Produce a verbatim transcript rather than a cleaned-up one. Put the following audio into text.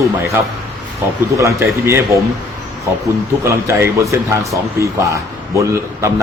ใหม่ครับ ขอบคุณทุกกำลังใจที่มีให้ผม ขอบคุณทุกกำลังใจบนเส้นทาง สอง ปีกว่า บนตำนาน